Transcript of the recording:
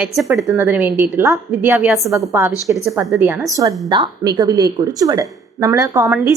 മെച്ചപ്പെടുത്തുന്നതിന് വേണ്ടിയിട്ടുള്ള വിദ്യാഭ്യാസ വകുപ്പ് ആവിഷ്കരിച്ച പദ്ധതിയാണ് ശ്രദ്ധ മികവിലേക്കൊരു ചുവട്. നമ്മൾ കോമൺലി